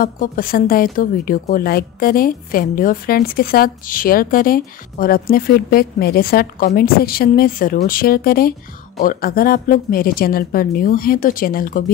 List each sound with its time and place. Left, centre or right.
0.0 s speech: left